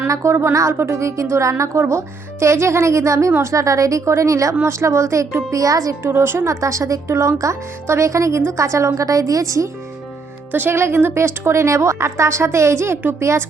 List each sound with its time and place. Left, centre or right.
0.1 s speech: right
0.7 s speech: right
4.6 s speech: right
5.5 s speech: right
6.0 s speech: right
8.4 s speech: right
10.5 s speech: right